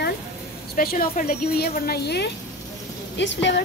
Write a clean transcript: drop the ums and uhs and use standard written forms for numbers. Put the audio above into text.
Special offer लगी हुई है, वरना ये इस फ्लेवर।